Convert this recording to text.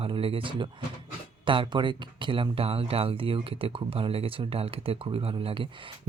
ভালো লেগেছিলো। তারপরে খেলাম ডাল, ডাল দিয়েও খেতে খুব ভালো লেগেছিলো, ডাল খেতে খুবই ভালো লাগে।